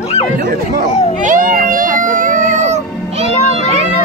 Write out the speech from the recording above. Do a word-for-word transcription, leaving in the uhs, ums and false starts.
Yeah, tomorrow.